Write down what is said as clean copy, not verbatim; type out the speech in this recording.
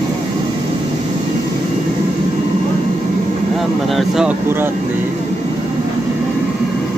Hamma narsa аккуратный.